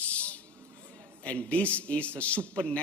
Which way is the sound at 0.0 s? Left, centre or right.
Left.